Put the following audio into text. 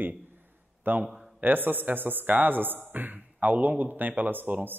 Então, essas casas, ao longo do tempo, elas foram se